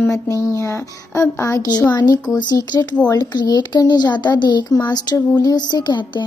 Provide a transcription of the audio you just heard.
हिम्मत नहीं है। अब आगे शुआनी को secret world create करने जाता देख मास्टर वूली उससे कहते हैं।